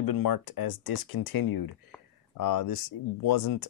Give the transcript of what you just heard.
Been marked as discontinued. This wasn't